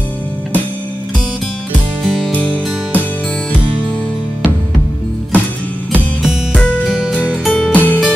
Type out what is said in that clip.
(no speech)